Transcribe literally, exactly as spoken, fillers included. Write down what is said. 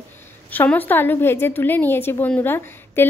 সমস্ত আলু ভেজে তুলে নিয়েছি বন্ধুরা। তেল।